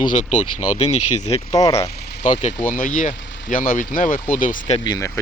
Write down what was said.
Дуже точно, 1,6 гектара, так як воно є. Я навіть не виходив з кабіни.